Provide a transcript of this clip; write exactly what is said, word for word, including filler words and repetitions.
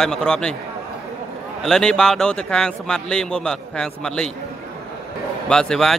មកគ្រាប់នេះឥឡូវនេះបាល់ដូរទៅខាងស្មាត់លីបងបាទខាងស្មាត់លីបាទសេវា។